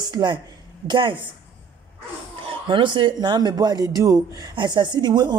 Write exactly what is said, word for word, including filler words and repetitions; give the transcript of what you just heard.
Line. Guys, I know say na amebo I dey do o. As I see the way.